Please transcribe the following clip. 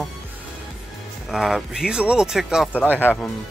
He's a little ticked off that I have him.